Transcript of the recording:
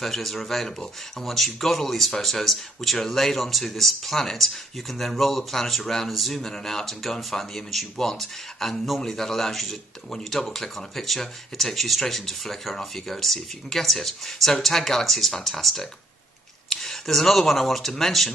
Photos are available. And once you've got all these photos, which are laid onto this planet, you can then roll the planet around and zoom in and out and go and find the image you want. And normally that allows you to, when you double click on a picture, it takes you straight into Flickr and off you go to see if you can get it. So TagGalaxy is fantastic. There's another one I wanted to mention.